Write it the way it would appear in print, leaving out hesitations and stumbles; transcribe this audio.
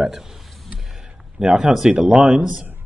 Now I can't see the lines.